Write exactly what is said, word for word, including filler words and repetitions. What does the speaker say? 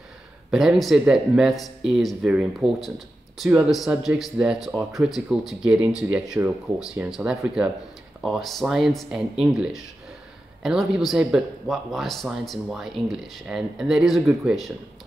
But having said that, maths is very important. Two other subjects that are critical to get into the actuarial course here in South Africa are science and English. And a lot of people say, but why, why science and why English? And, and that is a good question.